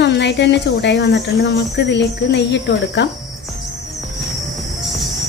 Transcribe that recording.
നന്നായിട്ട് തന്നെ ചൂടായി വന്നിട്ടുണ്ട്. നമുക്ക് ഇതിലേക്ക് നെയ്യിട്ട് കൊടുക്കാം.